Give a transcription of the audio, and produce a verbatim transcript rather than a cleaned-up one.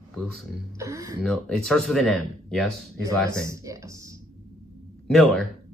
Wilson. Mil- it starts with an M, yes? His yes, last name. Yes. Miller.